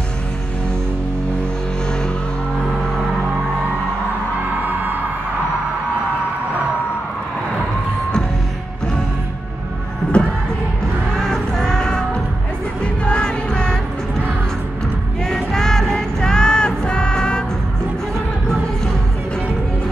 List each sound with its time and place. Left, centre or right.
10.1 s music: centre
15.2 s music: centre